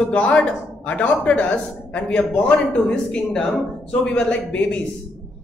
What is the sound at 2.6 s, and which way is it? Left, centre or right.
Speech, centre.